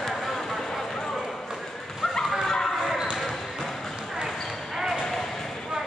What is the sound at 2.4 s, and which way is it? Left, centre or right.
Bow-wow, centre.